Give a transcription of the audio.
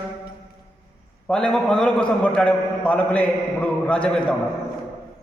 వాళ్ళేమో పదవుల కోసం కొట్లాడే పాలకులే ఇప్పుడు రాజ్యం వెళ్తూ ఉన్నారు.